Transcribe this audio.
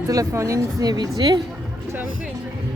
W telefonie nic nie widzi.